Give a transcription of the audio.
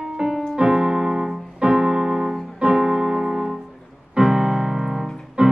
(no speech)